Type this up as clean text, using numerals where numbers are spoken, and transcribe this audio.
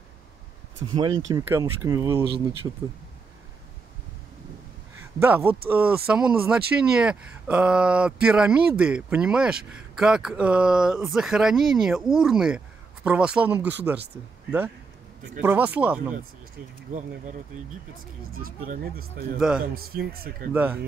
Маленькими камушками выложено что-то. Да, вот само назначение пирамиды, понимаешь, как захоронение урны в православном государстве, да? Так в православном. Если главные ворота египетские, здесь пирамиды стоят, да. Там сфинксы, как да.